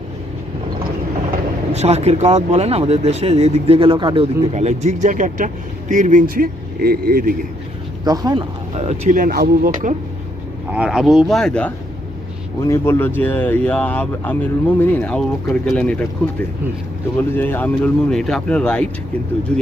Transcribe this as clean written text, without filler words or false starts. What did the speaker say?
শাকের করাত বলেন আমাদের দেশে, এদিক দিয়ে গেলেও কাটে, ওদিক দিয়ে কাটে, জিগজ্যাগ একটা তীর বিনছি এদিকে। তখন ছিলেন আবু বকর আর আবু উবায়দা। উনি বলল যে ইয়া আমিরুল মুমিনিন, আবু বকর গেলেন এটা খুলতে, তো বললো যে আমিরুল মুমিনিন এটা আপনার রাইট, কিন্তু যদি